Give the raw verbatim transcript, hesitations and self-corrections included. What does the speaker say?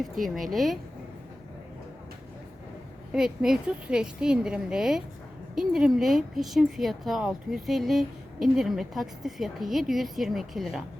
Düğmeli. Evet, mevcut süreçte indirimde. İndirimli peşin fiyatı altı yüz elli, indirimli taksit fiyatı yedi yüz yirmi iki lira.